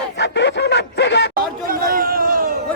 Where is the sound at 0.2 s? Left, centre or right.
Left.